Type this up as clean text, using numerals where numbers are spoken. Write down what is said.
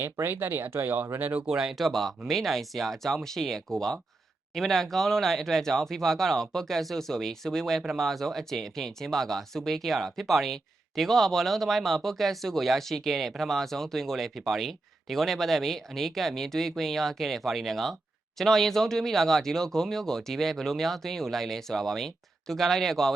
ပရိသတ်တွေအတွက်ရော ရိုနယ်ဒိုကိုယ်တိုင်အတွက်ပါ မမေ့နိုင်စရာအကြောင်းမရှိတဲ့ဂိုးပါ။ အင်မတန်ကောင်းလွန်းနိုင်အတွက်ကြောင့် FIFA ကတော့ Puskas ဆုဆိုပြီး ဆုပေးပွဲပထမဆုံးအကြိမ်အဖြစ်ကျင်းပကဆုပေးခဲ့ရတာဖြစ်ပါတယ်။ဒီဂိုးဟာဘောလုံးသမိုင်းမှာ Puskas ဆုကိုရရှိခဲ့တဲ့ပထမဆုံးသွင်းဂိုးလည်းဖြစ်ပါတယ်။ဒီဂိုးနဲ့ပတ်သက်ပြီးအနီးကပ်မြင်တွေ့ခွင့်ရခဲ့တဲ့ဖာဒီနန်က ကျွန်တော်အရင်ဆုံးတွေးမိတာက ဒီလိုဂိုးမျိုးကိုဒီဘဲဘယ်လိုများသွင်းယူလိုက်လဲဆိုတာပါပဲ။သူကန်လိုက်တဲ့အကွာ